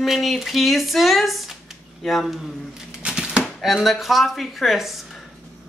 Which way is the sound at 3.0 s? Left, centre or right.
Centre.